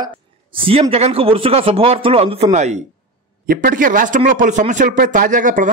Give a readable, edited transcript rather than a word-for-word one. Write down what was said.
CM జగన్కు వరుసగా శుభవార్తలు అందుతున్నాయి. ఇప్పటికే రాష్ట్రంలో పలు సమస్యలపై తాజాగా ప్రధాన